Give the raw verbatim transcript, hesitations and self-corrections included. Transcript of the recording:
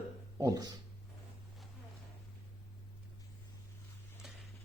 Olur.